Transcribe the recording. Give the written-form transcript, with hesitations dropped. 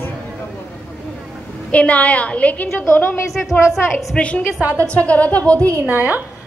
इनाया। लेकिन जो दोनों में से थोड़ा सा एक्सप्रेशन के साथ अच्छा कर रहा था वो थी इनाया।